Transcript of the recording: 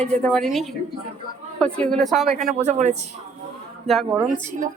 যেতে পারিনি, ফচকেগুলো সব এখানে বসে পড়েছি, যা গরম ছিল।